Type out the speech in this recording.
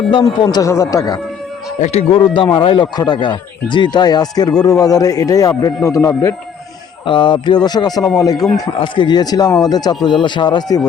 দাম 50,000 টাকা, একটি গরুর দাম 2.5 লক্ষ টাকা। জি তাই আজকের গরুর বাজারে এটাই আপডেট, নতুন আপডেট। প্রিয় দর্শক, আসসালামু আলাইকুম। আজকে গিয়েছিলাম আমাদের চাঁদপুর জেলার শাহরাস্তি।